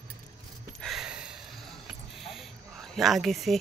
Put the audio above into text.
आगे से।